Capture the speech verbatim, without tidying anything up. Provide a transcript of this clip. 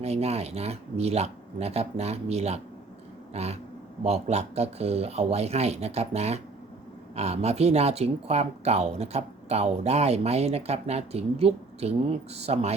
ง่ายๆนะมีหลักนะครับนะมีหลัก นะบอกหลักก็คือเอาไว้ให้นะครับนะ มาพิจารณาถึงความเก่านะครับเก่าได้ไหมนะครับนะถึงยุคถึงสมัย